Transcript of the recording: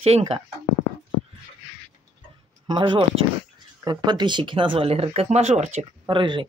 Сенька. Мажорчик. Как подписчики назвали. Говорит, как мажорчик рыжий.